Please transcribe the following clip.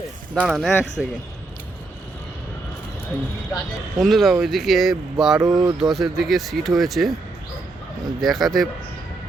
দাঁড়ান এক সেকেন্ড। বন্ধুরা, ওইদিকে 12:10-এর দিকে সিট হয়েছে, দেখাতে।